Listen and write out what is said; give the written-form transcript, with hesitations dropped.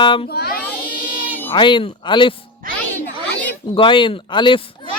আইন আলিফ, গইন আলিফ।